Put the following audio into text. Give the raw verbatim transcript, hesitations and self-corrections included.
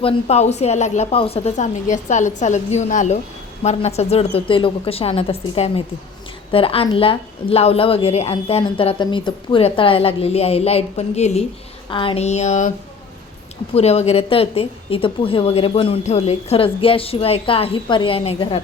पण पाऊस यायला लागला, पावसातच आम्ही गॅस चालत चालत घेऊन आलो. मरणाचा जडतो, ते लोक कसे आणत असतील काय माहिती. तर आणला, लावला वगैरे आणि त्यानंतर आता मी इथं पुऱ्या तळायला लागलेली आहे. लाईट पण गेली आणि पुऱ्या वगैरे तळते. इथं पोहे वगैरे बनवून ठेवले. खरंच गॅसशिवाय काही पर्याय नाही घरात.